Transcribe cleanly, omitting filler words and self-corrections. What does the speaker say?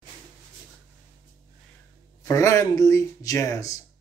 Friendly Jazz.